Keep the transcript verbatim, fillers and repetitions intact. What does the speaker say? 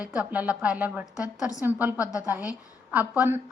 आपल्याला पाहायला भेटतात. तर सिंपल पद्धत आहे. आपण.